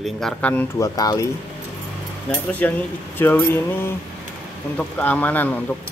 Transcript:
Lingkarkan dua kali. Nah, terus yang hijau ini untuk keamanan, untuk